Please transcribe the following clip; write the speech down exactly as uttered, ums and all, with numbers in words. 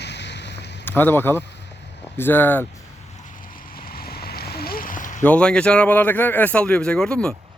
Hadi bakalım. Güzel. Yoldan geçen arabalardakiler el sallıyor bize, gördün mü?